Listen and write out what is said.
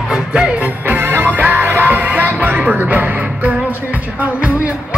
Am I bad about that money burger? Girls hit you, hallelujah.